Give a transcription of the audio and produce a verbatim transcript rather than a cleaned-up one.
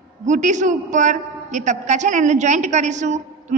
ગૂંટીશું ઉપર જે ટપકા છે ને એનું જોઈન્ટ કરીશું. તો.